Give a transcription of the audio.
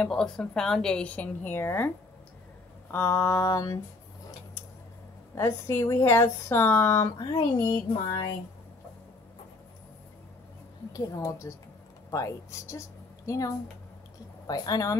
Of some foundation here. Let's see, we have some, I need my, I'm getting all just bites, just, you know, just bite. I know I'm